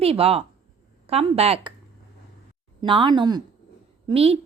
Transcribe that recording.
வா. Come back. நானும். Me.